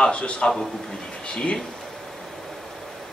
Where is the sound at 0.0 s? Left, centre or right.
Left.